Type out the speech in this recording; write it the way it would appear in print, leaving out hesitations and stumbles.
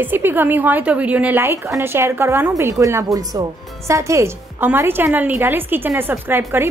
Recipe ગમી હોય તો વિડીયોને લાઇક અને શેર કરવાનું બિલકુલ ના ભૂલશો. સાથે જ અમારી ચેનલ નિરાલીસ કિચનને સબસ્ક્રાઇબ કરી.